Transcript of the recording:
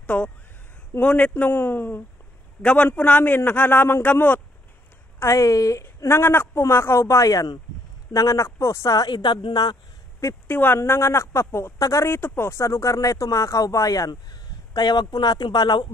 Ito. Ngunit nung gawan po namin ng halamang gamot ay nanganak po, mga kaubayan. Nanganak po sa edad na 51, nanganak pa po. Taga rito po sa lugar na ito, mga kaubayan. Kaya wag po nating